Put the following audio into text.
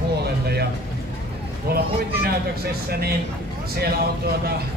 Puolelle ja tuolla puintinäytöksessä niin siellä on.